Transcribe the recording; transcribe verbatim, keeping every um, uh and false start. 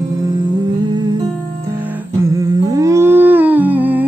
Mm-hmm.